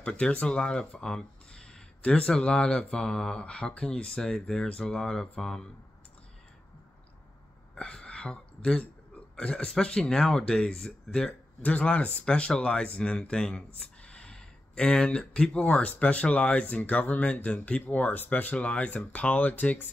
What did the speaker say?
But there's a lot of, how can you say, there's a lot of, especially nowadays, there's a lot of specializing in things. And people who are specialized in government and people who are specialized in politics.